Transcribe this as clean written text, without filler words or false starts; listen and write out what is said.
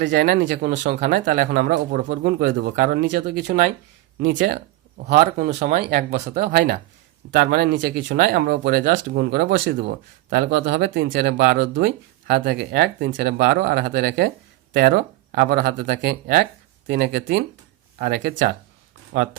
যায় না, নিচে কোনো সংখ্যা নাই। তাহলে এখন আমরা উপর উপর গুণ করে দেবো, কারণ নিচে তো কিছু নাই, নিচে হর কোনো সময় এক বসাতে হয় না, তার মানে নিচে কিছু নাই, আমরা উপরে জাস্ট গুণ করে বসিয়ে দেবো। তাহলে কত হবে? 3 4 12, 2, হাতে থাকে 1, 3 4 12, আর হাতে রেখে 13, আবার হাতে থাকে 1, 3 একে 3 আর একে 4, অর্থাৎ।